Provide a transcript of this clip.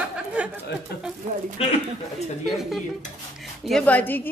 अच्छा जी, ये बाजी की।